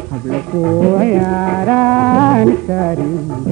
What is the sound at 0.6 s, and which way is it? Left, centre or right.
Music, centre.